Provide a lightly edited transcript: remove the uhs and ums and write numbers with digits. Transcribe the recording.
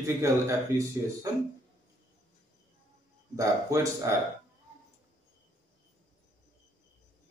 Critical appreciation. The poets are.